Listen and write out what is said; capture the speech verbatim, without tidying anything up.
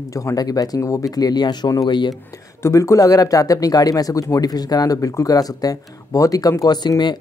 जो होंडा की बैचिंग है वो भी क्लियरली यहाँ शोन हो गई है। तो बिल्कुल अगर आप चाहते हैं अपनी गाड़ी में ऐसे कुछ मॉडिफिकेशन कराना तो बिल्कुल करा सकते हैं, बहुत ही कम कॉस्टिंग में।